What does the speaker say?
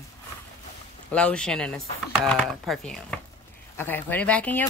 Lotion and a perfume. Okay, put it back in your